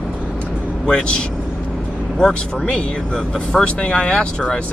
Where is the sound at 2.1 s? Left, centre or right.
Centre.